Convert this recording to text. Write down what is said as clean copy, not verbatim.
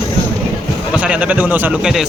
ఒకసారి ఎంత పెద్దగా ఉందో ఒకసారి లుక్ అయితే.